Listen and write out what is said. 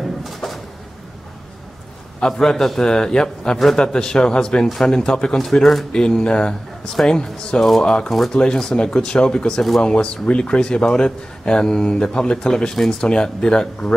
I've read that the show has been trending topic on Twitter in Spain. So congratulations on a good show, because everyone was really crazy about it, and the public television in Estonia did a great.